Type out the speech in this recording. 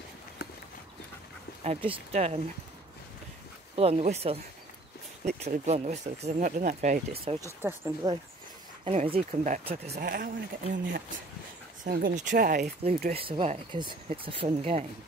I've just blown the whistle. Literally blown the whistle because I've not done that for ages, so I was just testing Blue. Anyways, he come back, took us like, I want to get in on the act. So I'm going to try if Blue drifts away, because it's a fun game.